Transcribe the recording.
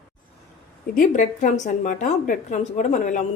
ఇది bread crumbs అనమాట. Bread crumbs కూడా మనం ఇలా.